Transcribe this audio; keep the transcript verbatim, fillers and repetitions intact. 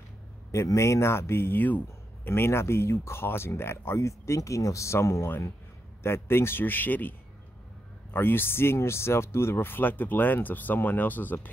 It may not be you. It may not be you causing that. Are you thinking of someone that thinks you're shitty? Are you seeing yourself through the reflective lens of someone else's opinion?